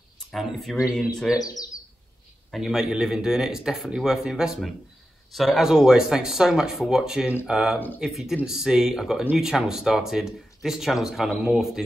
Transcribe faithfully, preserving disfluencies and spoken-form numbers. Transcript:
And if you're really into it and you make your living doing it, it's definitely worth the investment. So as always, thanks so much for watching. Um, if you didn't see, I've got a new channel started. This channel's kind of morphed